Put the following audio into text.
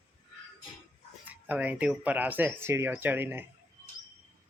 હવે અહીંથી ઉપર આવશે સીડીઓ ચડીને.